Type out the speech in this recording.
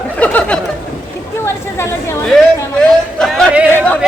किती वर्ष झालं जेवण?